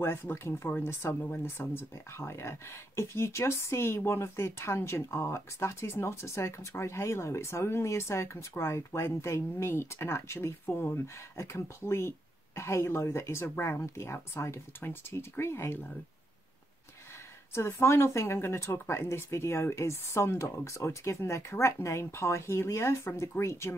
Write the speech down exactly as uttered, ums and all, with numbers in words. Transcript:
Worth looking for in the summer when the sun's a bit higher. If you just see one of the tangent arcs, that is not a circumscribed halo. It's only a circumscribed when they meet and actually form a complete halo that is around the outside of the twenty-two degree halo. So the final thing I'm going to talk about in this video is sundogs, or to give them their correct name, parhelia, from the Greek